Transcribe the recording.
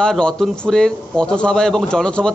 রতনপুরের পথসভা এবং জনসভা।